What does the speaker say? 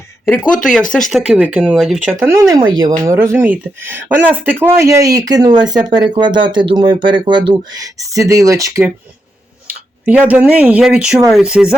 Рікоту я все ж таки викинула, дівчата. Ну, не моє воно, розумієте. Вона стекла, я її кинулася перекладати, думаю, перекладу з цідилочки. Я до неї, я відчуваю цей